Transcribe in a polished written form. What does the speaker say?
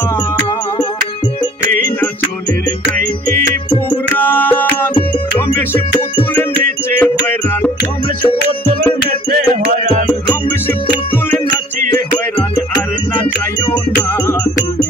এই নাচনের নাই কি পুরাণ, রমেশ পুতুল নেচে হয়রান, রমেশ পুতুল নেচে হয়রান, রমেশ পুতুল নাচিয়ে হয়রান, আর নাচাইও না তুমি।